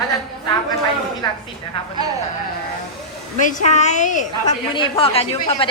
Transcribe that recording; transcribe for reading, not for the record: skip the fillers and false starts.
ถ้าจะตามกันไปอยู่ที่รังสิตนะครับวันนี้ ไม่ใช่พระมื้อนี้พ่อกันอยู่พระประแด